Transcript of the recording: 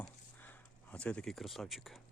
А це такий красавчик.